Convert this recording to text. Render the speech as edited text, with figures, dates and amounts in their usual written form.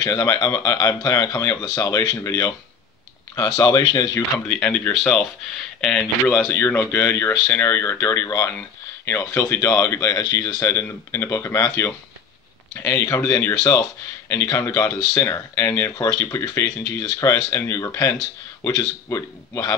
Is. I'm planning on coming up with a salvation video. Salvation is you come to the end of yourself and you realize that you're no good, you're a sinner, you're a dirty, rotten, filthy dog, like as Jesus said in the book of Matthew. And you come to the end of yourself and you come to God as a sinner. And of course you put your faith in Jesus Christ and you repent, which is what happens.